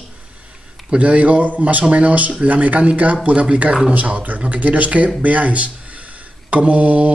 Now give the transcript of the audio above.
Pues ya digo, más o menos la mecánica puede aplicar de unos a otros. Lo que quiero es que veáis cómo